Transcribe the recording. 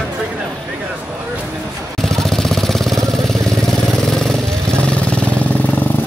Drinking that big ass water.